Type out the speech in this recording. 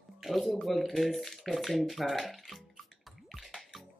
I also bought this cotton pad.